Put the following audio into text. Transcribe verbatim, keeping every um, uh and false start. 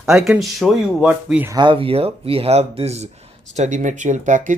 I can show you what we have here. We have this study material package.